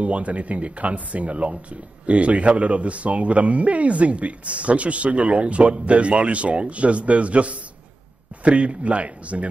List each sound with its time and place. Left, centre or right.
0.0 s speech: right